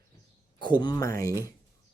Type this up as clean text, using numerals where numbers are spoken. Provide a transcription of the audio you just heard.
คุ้มไหม